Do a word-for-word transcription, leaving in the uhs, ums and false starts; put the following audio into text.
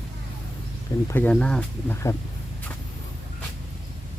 เป็นพญานาคนะครับ